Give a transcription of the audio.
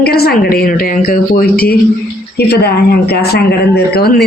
ഭയങ്കര സങ്കടമായിരുന്നു കേട്ടോ ഞങ്ങൾക്ക് പോയിട്ട്. ഇപ്പൊ ദാ ഞങ്ങൾക്ക് ആ സങ്കടം തീർക്കാൻ.